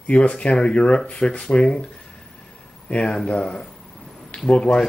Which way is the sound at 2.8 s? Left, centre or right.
Left.